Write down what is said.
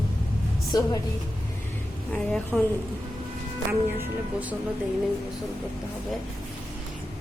Sorry. আর এখন আমি আসলে গোসলও দেই নাই, গোসল করতে হবে।